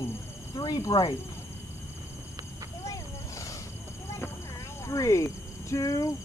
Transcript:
3 break. 3, 2.